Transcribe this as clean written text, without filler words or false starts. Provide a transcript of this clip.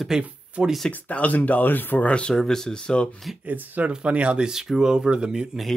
To pay $46,000 for our services. So it's sort of funny how they screw over the mutant